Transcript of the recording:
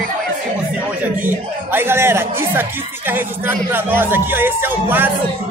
Conhecer você hoje aqui. Aí, galera, isso aqui fica registrado pra nós aqui, ó. Esse é o quadro.